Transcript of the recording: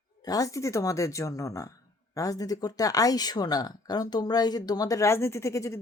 রাজনীতি তোমাদের জন্য না, রাজনীতি করতে আইসো না। কারণ তোমরা এই যে তোমাদের রাজনীতি থেকে যদি